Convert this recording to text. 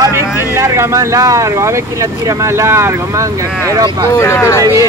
A ver quién larga más largo, a ver quién la tira más largo, manga, jeropa.